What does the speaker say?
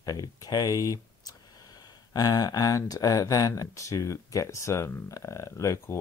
OK. And then to get some local